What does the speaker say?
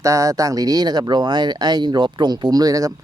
ตั้งทีนี้นะครับเราให้รอบตรงปุ่มเลยนะครับ